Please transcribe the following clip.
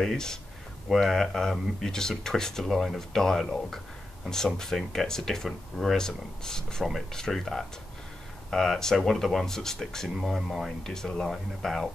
Where you just sort of twist a line of dialogue and something gets a different resonance from it through that. So one of the ones that sticks in my mind is a line about